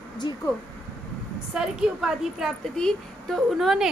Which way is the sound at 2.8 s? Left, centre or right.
Centre.